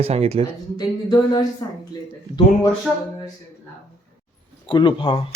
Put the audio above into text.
सांगितले? अजून त्यांनी 2 वर्ष सांगितले तर. 2 वर्ष? 2 वर्ष लावून. कुलूप हा.